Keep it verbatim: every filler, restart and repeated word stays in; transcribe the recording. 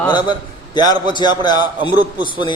બરાબર. ત્યાર પછી આપણે આ અમૃત પુષ્પની.